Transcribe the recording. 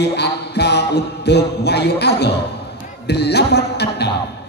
Angka untuk Wahyu Agung 8-6.